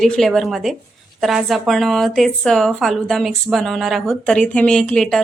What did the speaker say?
फ्लेवरमध्ये. तर आज आपण तेच फालुदा मिक्स बनवणार आहोत. तर इथे मी 1 लिटर.